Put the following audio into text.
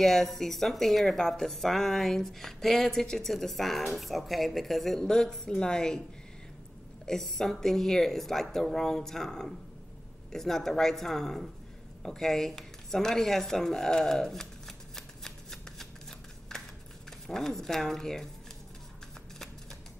Yeah, see something here about the signs. Pay attention to the signs, okay? Because it looks like it's something here is like the wrong time. It's not the right time, okay? Somebody has some, why is bound here?